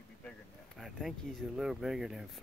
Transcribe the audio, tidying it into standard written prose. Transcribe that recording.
Be bigger than that. I think he's a little bigger than.